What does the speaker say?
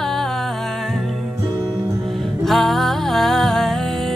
Heart.